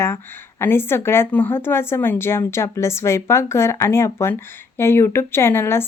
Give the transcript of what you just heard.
आणि सगळ्यात महत्त्वाचं म्हणजे आमच्या आपलं स्वयंपाकघर आणि आपण या यूट्यूब चॅनलला.